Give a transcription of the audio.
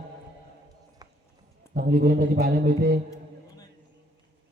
चांगली गोलंदाजी पाहायला मिळते.